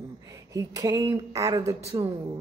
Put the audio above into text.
He came out of the tomb.